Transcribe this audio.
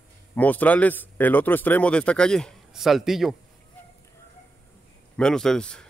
Mostrarles el otro extremo de esta calle, Saltillo. Vean ustedes.